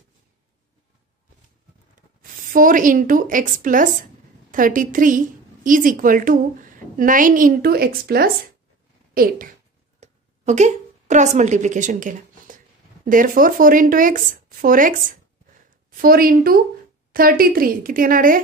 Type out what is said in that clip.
4 into x plus 33 is equal to 9 into x plus 8. Okay, cross multiplication केलं. Therefore 4 into x 4x, 4 into 33 किती येणार आहे?